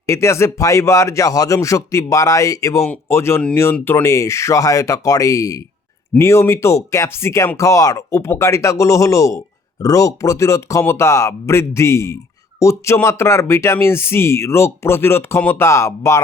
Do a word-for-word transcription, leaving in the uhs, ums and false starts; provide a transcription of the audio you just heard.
এতে আছে ফাইবার, যা হজম শক্তি বাড়ায় এবং ওজন নিয়ন্ত্রণে সহায়তা করে। নিয়মিত ক্যাপসিকাম খাওয়ার উপকারিতাগুলো হলো রোগ প্রতিরোধ ক্ষমতা বৃদ্ধি, উচ্চমাত্রার ভিটামিন সি রোগ প্রতিরোধ ক্ষমতা বাড়ায়।